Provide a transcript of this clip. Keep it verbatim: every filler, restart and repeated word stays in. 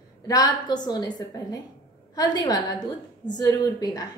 रात को सोने से पहले हल्दी वाला दूध ज़रूर पीना है।